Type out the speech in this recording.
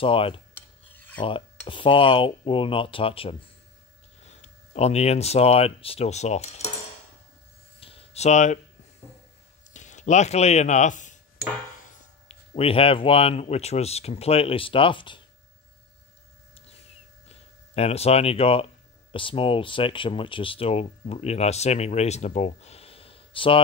Side. Right, the file will not touch them. On the inside, still soft. So, luckily enough, we have one which was completely stuffed, and it's only got a small section which is still, you know, semi-reasonable. So